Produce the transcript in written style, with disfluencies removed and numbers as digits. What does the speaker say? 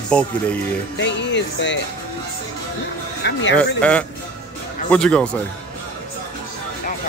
Bulky they is. They is, but I mean, I really. What you gonna say?